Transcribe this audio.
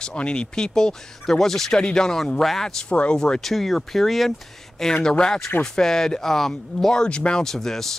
On any people. There was a study done on rats for over a 2-year period, and the rats were fed large amounts of this.